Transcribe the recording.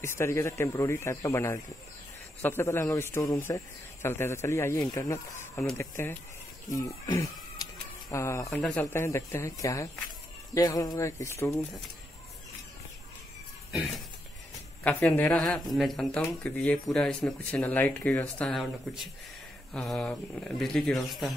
इस तरीके से टेम्प्रोरी टाइप का बना देते हैं। सबसे पहले हम लोग स्टोर रूम से चलते हैं। तो चलिए आइए इंटरनल हम लोग देखते हैं कि अंदर चलते हैं, देखते हैं क्या है। ये हम लोग का एक स्टोर रूम है। काफ़ी अंधेरा है मैं जानता हूँ, क्योंकि ये पूरा इसमें कुछ ना लाइट की व्यवस्था है और ना कुछ बिजली की व्यवस्था है।